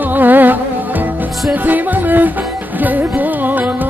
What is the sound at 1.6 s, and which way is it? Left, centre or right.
Music, right.